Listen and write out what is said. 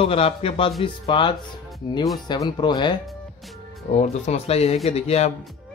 अगर आपके पास भी spark new 7 Pro है और दोस्तों मसला ये है कि देखिए आप।